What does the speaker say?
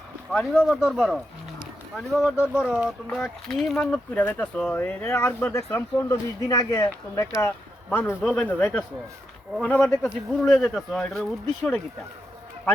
পানি বাবার দরবার, পানি বাবার দরবার তোমরা কি মান্যত কইরা যাইতাছ? এই যে আরেকবার দেখলাম 15-20 দিন আগে তোমরা একটা মানুষ দল বাইন্ধা যাইতাছ, ওখানে আবার দেখতাছি গুরু লয়ে যাইতাছ, এটার উদ্দেশ্যটা কিটা?